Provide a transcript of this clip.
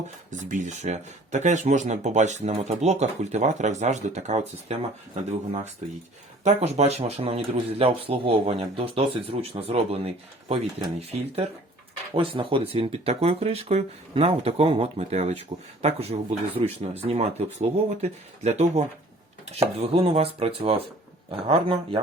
Збільшує. Таке ж можна побачити на мотоблоках, культиваторах, завжди така от система на двигунах стоїть. Також бачимо, шановні друзі, для обслуговування досить зручно зроблений повітряний фільтр. Ось знаходиться він під такою кришкою на такому от метеличку. Також його буде зручно знімати, обслуговувати для того, щоб двигун у вас працював гарно.